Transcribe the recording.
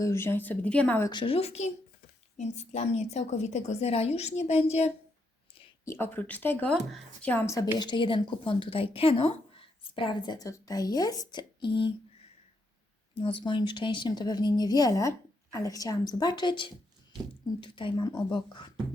Już wziąć sobie dwie małe krzyżówki, więc dla mnie całkowitego zera już nie będzie. I oprócz tego wzięłam sobie jeszcze jeden kupon tutaj Keno. Sprawdzę, co tutaj jest i no z moim szczęściem to pewnie niewiele, ale chciałam zobaczyć. I tutaj mam obok.